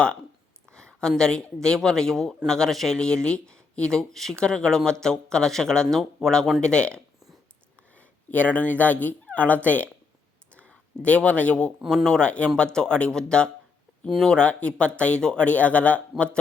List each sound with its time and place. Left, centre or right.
0.7 s speech: centre